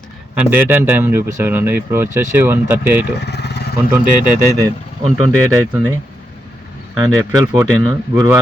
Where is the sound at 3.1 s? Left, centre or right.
Left.